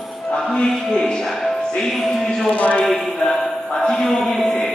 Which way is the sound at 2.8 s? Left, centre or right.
Centre.